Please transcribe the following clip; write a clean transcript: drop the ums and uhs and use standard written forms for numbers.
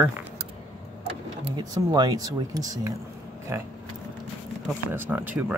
Let me get some light so we can see it. Okay. Hopefully that's not too bright.